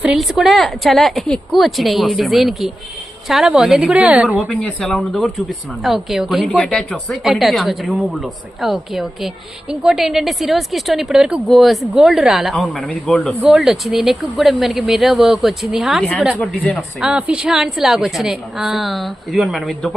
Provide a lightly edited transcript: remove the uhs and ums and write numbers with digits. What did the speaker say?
Frills కూడా చాలా ఎక్కువ వచ్చినాయి ఈ డిజైన్ కి, చాలా బాగుంది. ఇది కూడా ఓపెన్ చేసి ఎలా ఉందో కూడా చూపిస్తున్నాను. ఓకే. కొన్నిటికి అటాచ్ వస్తాయి, కొన్నిటికి రిమూవబుల్ వస్తాయి. ఓకే. ఇంకోటి ఏంటంటే స్వరోస్కి స్టోన్ ఇప్పటి వరకు గోల్డ్ రాలా. అవును మేడం, ఇది గోల్డ్. గోల్డ్ వచ్చింది. నెక్ కూడా మనకి మిర్రర్ వర్క్ వచ్చింది. హ్యాండ్స్ కూడా డిజైన్ వస్తాయి. ఫిష్ హ్యాండ్స్ లాగా వచ్చినాయి. ఇదిగోండి మేడం, ఇది.